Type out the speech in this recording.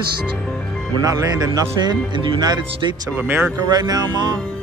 We're not landing nothing in the United States of America right now, Ma.